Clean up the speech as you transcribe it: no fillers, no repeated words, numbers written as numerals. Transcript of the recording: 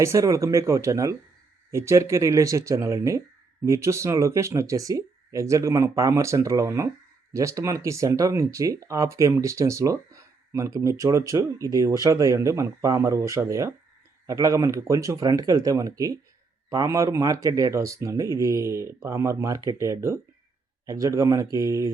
Hi sir, welcome back our channel HRK real estate channel అండి. మీరు చూస్తున్న location వచ్చేసి ఎగ్జాక్ట్గా మనం పామర్ సెంటర్లో ఉన్నాం. జస్ట్ మనకి సెంటర్ నుంచి హాఫ్ కేఎం డిస్టెన్స్లో మనకి మీరు చూడొచ్చు. ఇది ఉషోదయ అండి, మనకి పామర్ ఉషోదయ. అట్లాగా మనకి కొంచెం ఫ్రంట్కి వెళ్తే మనకి palmar market yard వస్తుందండి. ఇది palmar market yard. ఎగ్జాక్ట్గా మనకి.